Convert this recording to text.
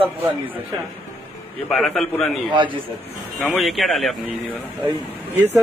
साल पुरानी है सर। अच्छा, ये 12 साल पुरानी है। हाँ जी सर। मामू, ये क्या डाले आपने ये वाला? ये सर।